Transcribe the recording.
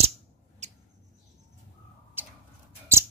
(no speech)